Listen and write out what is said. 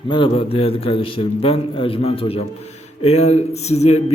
Merhaba değerli kardeşlerim, ben Ercüment Hocam. Eğer size